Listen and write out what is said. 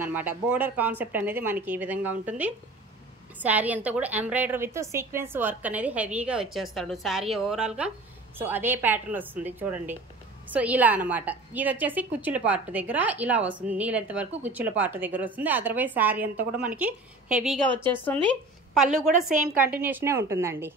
అనమాట. Border concept అనేది మనకి ఈ విధంగా ఉంటుంది. శారీ అంతా కూడా embroidery with sequence work అనేది హెవీగా వచ్చేస్తాడు శారీ ఓవరాల్గా. సో అదే ప్యాటర్న్ వస్తుంది చూడండి. సో ఇలా అనమాట. ఇది వచ్చేసి కుచ్చుల పార్ట్ దగ్గర ఇలా వస్తుంది, నీళ్ళంత వరకు కుచ్చుల పార్ట్ దగ్గర వస్తుంది. అదర్వైజ్ శారీ అంతా కూడా మనకి హెవీగా వచ్చేస్తుంది. పళ్ళు కూడా సేమ్ కంటిన్యూషనే ఉంటుందండి.